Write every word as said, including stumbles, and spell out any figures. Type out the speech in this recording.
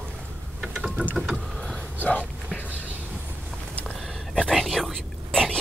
So, if any of you, any